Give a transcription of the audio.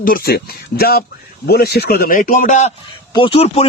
ধরছে, যা বলে শেষ করা যাবে না। এই টমেটো প্রচুর।